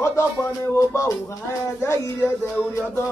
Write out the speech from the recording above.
Ọdọ fua nẹ vbe obọ ọvbokhan, ẹdẹ ghi rrie ẹdẹ urriọdọ.